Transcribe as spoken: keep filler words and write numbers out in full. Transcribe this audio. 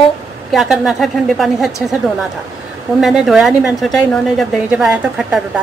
क्या करना था, ठंडे पानी से अच्छे से धोना था, वो मैंने धोया नहीं। मैंने सोचा इन्होंने जब दही जमाया तो खट्टा टूटा।